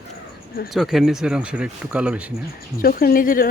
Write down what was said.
চোখের নিচের অংশটা একটু কালো বেশি না? চোখের নিচের।